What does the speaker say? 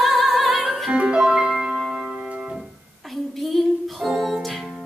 I'm being pulled.